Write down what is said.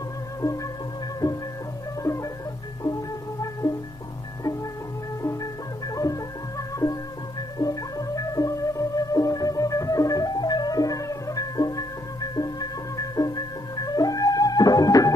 (no speech)